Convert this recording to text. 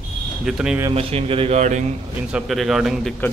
जितनी भी मशीन के रिगार्डिंग, इन सब के रिगार्डिंग दिक्कत।